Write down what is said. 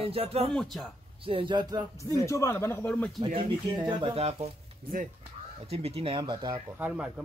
Wamocha. Shenja ta. Silingi cho bana bana khabaloma chingi. Machimbi tina yamba tako. Mzee. Machimbi tina yamba tako. Khaloma.